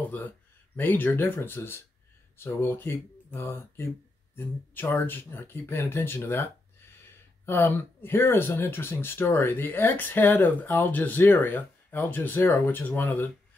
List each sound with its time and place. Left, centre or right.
0.7 s speech: left